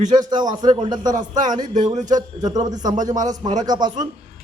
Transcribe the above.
विशेषतः वासरे कोंड्यातला रस्ता आणि देवलीच्या छत्रपती संभाजी महाराज स्मारकापासून.